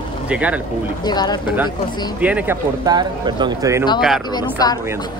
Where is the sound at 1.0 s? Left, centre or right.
Centre.